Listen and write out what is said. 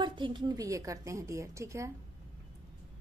Thinking भी ये करते हैं डियर, ठीक है।